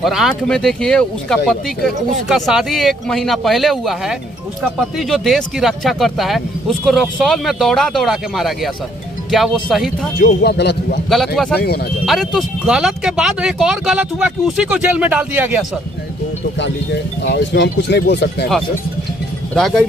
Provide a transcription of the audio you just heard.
और आंख में देखिए, उसका पति, उसका शादी एक महीना पहले हुआ है, उसका पति जो देश की रक्षा करता है उसको रक्सौल में दौड़ा दौड़ा के मारा गया सर। क्या वो सही था? जो हुआ गलत हुआ। गलत हुआ सर? नहीं होना चाहिए। अरे तो गलत के बाद एक और गलत हुआ कि उसी को जेल में डाल दिया गया सर। नहीं, तो क्या लीजिए, इसमें हम कुछ नहीं बोल सकते हैं। हाँ सर। रह गई।